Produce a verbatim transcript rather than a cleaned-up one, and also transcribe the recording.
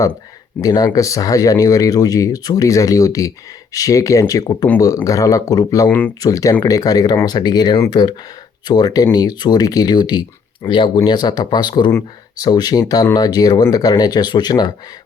दिनांक सहा जानेवारी रोजी चोरी झाली होती. शेख यांचे कुटुंब घराला कुलूप लावून चुलत्यांकडे कार्यक्रमासाठी गेल्यानंतर चोरट्यांनी चोरी केली होती. या गुन्ह्याचा तपास करून संशयितांना जेरबंद करण्याच्या सूचना.